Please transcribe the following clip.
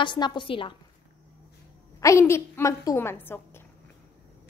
Na po sila. Ay, hindi, mag 2 months. Okay.